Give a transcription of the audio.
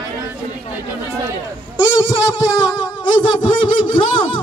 Ethiopia is a breeding ground.